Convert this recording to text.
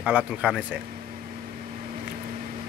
आलातुल खाने से।